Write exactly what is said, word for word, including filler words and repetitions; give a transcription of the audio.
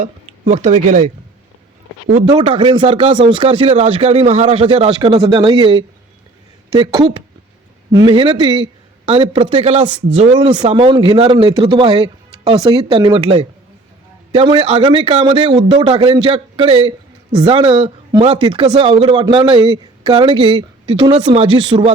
वक्तव्य केलं आहे. उद्धव ठाकरेंसारखा संस्कारशील राजकारणी महाराष्ट्राच्या राजकारणात सध्या नाही आहे. ते खूप मेहनती आणि प्रत्येकाला जवळून सामावून घेणारं नेतृत्व आहे, असंही त्यांनी म्हटलं आहे. त्यामुळे आगामी काळामध्ये उद्धव ठाकरेंच्याकडे जाणं मला तितकंसं अवघड वाटणार नाही, कारण की तिथूनच माझी सुरुवात.